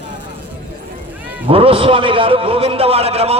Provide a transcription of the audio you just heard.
గురుస్వామి గారు, గోవిందవాడ గ్రామం,